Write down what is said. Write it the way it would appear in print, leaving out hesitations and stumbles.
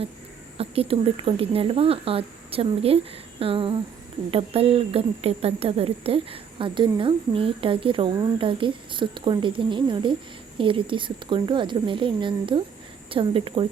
ಅಕ್ಕಿ ತುಂಬಿಟ್ಕೊಂಡಿದ್ನಲ್ವ, ಆ ಚಂಬಿಗೆ double gum tape ಅಂತ ಬರುತ್ತೆ, ಅದನ್ನು ನೀಟಾಗಿ ರೌಂಡಾಗಿ ಸುತ್ತಕೊಂಡಿದ್ದೀನಿ ನೋಡಿ. ಈ ರೀತಿ ಸುತ್ತಕೊಂಡು ಅದ್ರ ಮೇಲೆ ಇನ್ನೊಂದು ಚಂಬಿಟ್ಕೊಳ್ತೀನಿ.